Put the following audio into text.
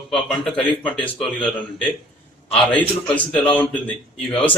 పంట ఖరీఫ్ పంట వేసుకోగలిగారు అంటే ఆ రైతుల పరిస్థితి ఎలా ఉంటుంది? ఈ వ్యవసాయ